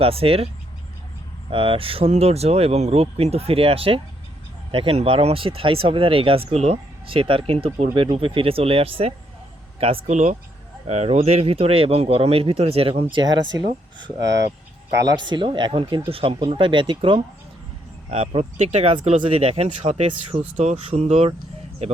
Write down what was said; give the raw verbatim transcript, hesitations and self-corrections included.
গাছের সৌন্দর্য এবং রূপ কিন্তু ফিরে আসে। দেখেন বারো মাসি থাই সবেদার এই গাছগুলো সে তার কিন্তু পূর্বের রূপে ফিরে চলে আসছে। গাছগুলো রোদের ভিতরে এবং গরমের ভিতরে যেরকম চেহারা ছিল, কালার ছিল, এখন কিন্তু সম্পূর্ণটাই ব্যতিক্রম। প্রত্যেকটা গাছগুলো যদি দেখেন সতেজ, সুস্থ, সুন্দর। এবং